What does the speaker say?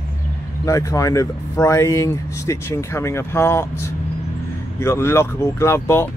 No kind of fraying, stitching coming apart. You've got lockable glove box.